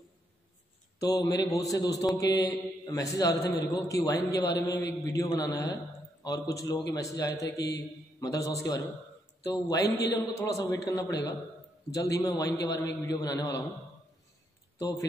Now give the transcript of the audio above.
तो मेरे बहुत से दोस्तों के मैसेज आ रहे थे मेरे को कि वाइन के बारे में एक वीडियो बनाना है, और कुछ लोगों के मैसेज आए थे कि मदर सॉस के बारे में। तो वाइन के लिए उनको थोड़ा सा वेट करना पड़ेगा, जल्द ही मैं वाइन के बारे में एक वीडियो बनाने वाला हूँ। तो।